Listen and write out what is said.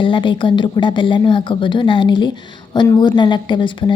ಬೆಲ್ಲ ಬೇಕಂದ್ರೂ ಕೂಡ ಬೆಲ್ಲನೂ ಹಾಕೋಬೋದು. ನಾನಿಲ್ಲಿ ಒಂದು 3-4 ಟೇಬಲ್ ಸ್ಪೂನ್.